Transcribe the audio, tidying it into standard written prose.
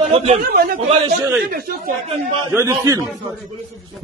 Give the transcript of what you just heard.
Problème. On va les gérer. Je du film.